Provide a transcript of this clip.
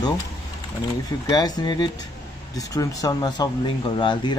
हो। अनि if you guys need it, डिस्क्रिप्सनमा सब लिङ्कहरू हालिदिइरहेको।